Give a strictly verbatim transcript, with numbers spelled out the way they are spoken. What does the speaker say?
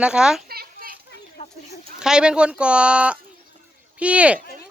นะคะ ใครเป็นคนก่อ พี่